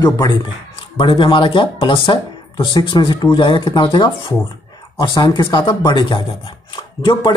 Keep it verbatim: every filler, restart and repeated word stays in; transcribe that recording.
जो बड़े पे, बड़े पे हमारा क्या है प्लस है, तो सिक्स में से टू जाएगा कितना बचेगा फोर, और साइन किसका आता है बड़े के आगे आता है। जो बड़े।